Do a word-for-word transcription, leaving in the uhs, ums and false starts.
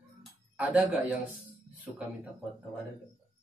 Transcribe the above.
Ada gak yang suka minta foto? Ada gak?